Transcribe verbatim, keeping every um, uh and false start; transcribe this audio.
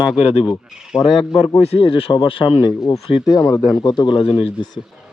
না করে দিব। পরে একবার কইছি, এই যে সবার সামনে ও ফ্রিতে আমার দেখেন কতগুলা জিনিস দিচ্ছে।